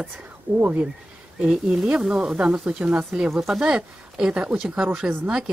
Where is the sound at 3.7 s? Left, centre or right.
Centre.